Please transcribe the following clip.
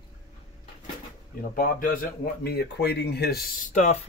You know, Bob doesn't want me equating his stuff